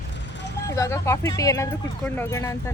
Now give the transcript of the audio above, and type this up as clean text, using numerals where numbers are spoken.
ಇವಾಗ coffee, tea ಏನಾದರೂ ಕುಡ್ಕೊಂಡು ಹೋಗೋಣ ಅಂತ.